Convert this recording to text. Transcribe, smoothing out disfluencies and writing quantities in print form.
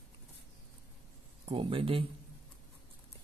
Của BD.